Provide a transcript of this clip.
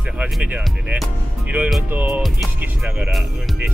初めてなんでね、いろいろと意識しながら運転。